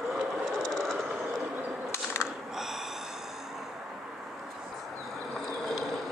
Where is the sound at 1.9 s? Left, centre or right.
Left.